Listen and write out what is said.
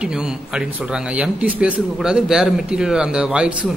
அப்படின்னு சொல்கிறாங்க. Empty space இருக்கக்கூடாது, வேறு மெட்டீரியல் அந்த வாய்ட்ஸும்.